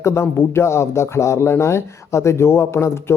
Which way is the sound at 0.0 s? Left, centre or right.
Left.